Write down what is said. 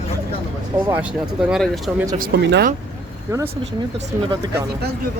O właśnie, a tutaj Marek jeszcze o mieczach wspomina. I one są wyciągnięte w stronę Watykanu.